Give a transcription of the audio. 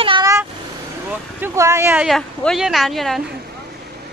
南啦？中国呀呀，我越南越南。